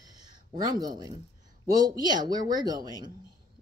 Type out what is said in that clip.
Where I'm going. Well, yeah, where we're going.